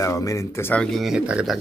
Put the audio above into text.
Miren, ustedes saben quién es esta que está aquí.